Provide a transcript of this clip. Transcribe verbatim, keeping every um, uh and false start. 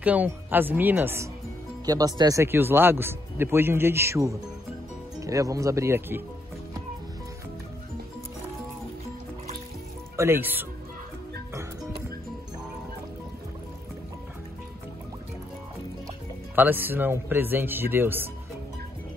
Ficam as minas que abastecem aqui os lagos depois de um dia de chuva. Quer ver? Vamos abrir aqui. Olha isso. Fala se não é um presente de Deus.